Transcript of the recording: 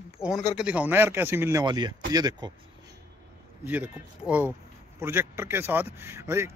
On करके दिखाऊं ना यार कैसी मिलने वाली है। ये देखो, ये देखो प्रोजेक्टर के साथ।